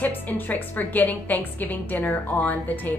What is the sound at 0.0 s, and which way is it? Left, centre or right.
A woman's voice, left.